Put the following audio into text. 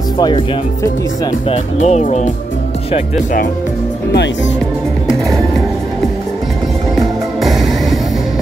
Fire gem, 50 cent bet, low roll. Check this out. Nice.